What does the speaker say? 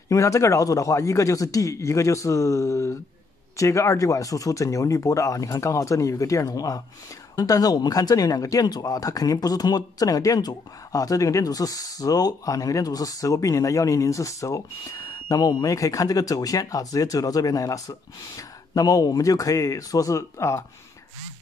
因为它这个绕组的话，一个就是 D，一个就是接个二极管输出整流滤波的啊。你看刚好这里有个电容啊，但是我们看这里有两个电阻啊，它肯定不是通过这两个电阻啊，这两个电阻是10欧啊，两个电阻是10欧并联的，100是10欧。那么我们也可以看这个走线啊，直接走到这边来了是。那么我们就可以说是啊。